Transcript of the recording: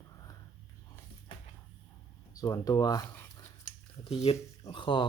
ส่วนตัว ที่ยึดข้อ